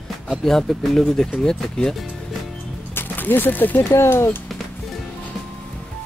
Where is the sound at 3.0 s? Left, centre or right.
Left.